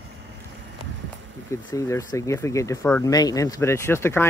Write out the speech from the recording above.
You can see there's significant deferred maintenance, but it's just the kind